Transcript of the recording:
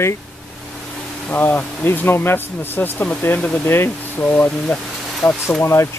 Leaves no mess in the system at the end of the day. So I mean, that's the one I've